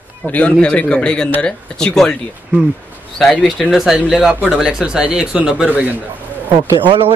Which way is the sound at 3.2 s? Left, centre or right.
Centre.